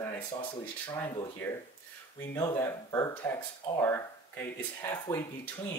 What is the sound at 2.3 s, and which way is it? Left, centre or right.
Speech, centre.